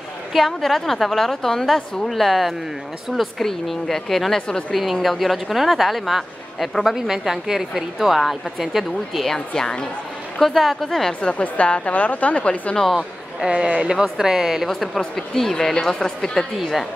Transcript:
Che ha moderato una tavola rotonda sullo screening, che non è solo screening audiologico neonatale, ma probabilmente anche riferito ai pazienti adulti e anziani. Cosa è emerso da questa tavola rotonda e quali sono le vostre prospettive, le vostre aspettative?